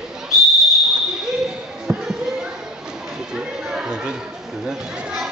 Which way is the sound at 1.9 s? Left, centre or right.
Right.